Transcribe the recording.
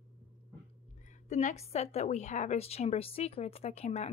The next set that we have is Chamber Secrets that came out in